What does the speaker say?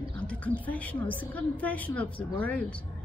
And the confessional is the confession of the world.